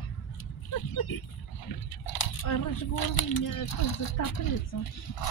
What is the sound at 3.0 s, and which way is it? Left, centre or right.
A child's voice, left.